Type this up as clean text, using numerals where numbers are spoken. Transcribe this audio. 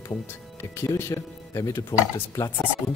Mittelpunkt der Kirche, der Mittelpunkt des Platzes und